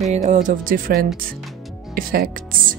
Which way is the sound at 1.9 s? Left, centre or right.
Right.